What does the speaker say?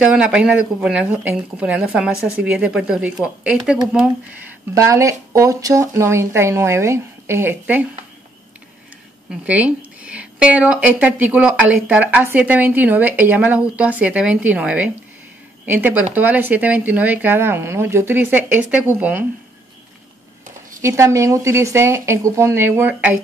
En la página de Cuponeando, en Cuponeando Farmacia CVS de Puerto Rico. Este cupón vale $8.99, es este. Ok. Pero este artículo, al estar a $7.29, ella me lo ajustó a $7.29. Gente, pero esto vale $7.29 cada uno. Yo utilicé este cupón. Y también utilicé el cupón Network. Ahí.